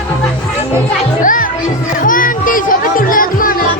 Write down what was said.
Aunty, ছবি তুললে।